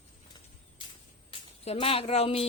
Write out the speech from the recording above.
ส่วนมากเรามี